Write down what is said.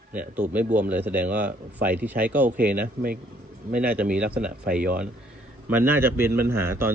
เนี่ยตูดไม่บวมเลยแสดงว่าไฟที่ใช้ก็โอเคนะไม่น่าจะมีลักษณะไฟย้อน มันน่าจะเป็นปัญหาตอน